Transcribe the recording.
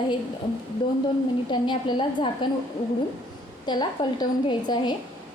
आहे. 2-2 मिनिटांनी आपल्याला झाकण उघडून त्याला पलटवून घ्यायचं आहे.